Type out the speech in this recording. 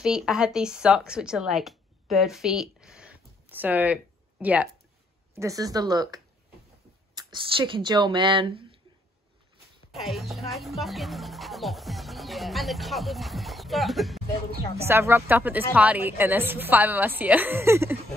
Feet. I had these socks which are like bird feet. So yeah, this is the look. It's Chicken Joe, man. Page and I fucking lost. Yeah. And the cup was So I've rocked up at this party and there's five of us here.